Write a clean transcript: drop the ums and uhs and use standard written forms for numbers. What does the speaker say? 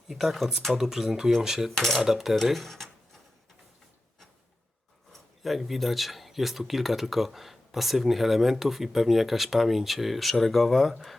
I tak od spodu prezentują się te adaptery. Jak widać, jest tu kilka tylko pasywnych elementów i pewnie jakaś pamięć szeregowa.